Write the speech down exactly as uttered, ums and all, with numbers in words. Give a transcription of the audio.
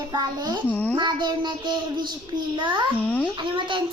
आले. महादेवने ते विष पिलं आणि मग त्यांचं.